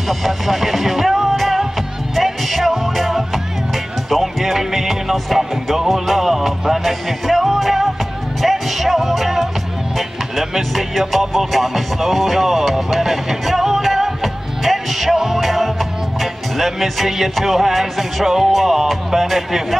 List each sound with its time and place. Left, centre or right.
0.1 s music: centre
10.7 s music: centre
18.5 s speech: centre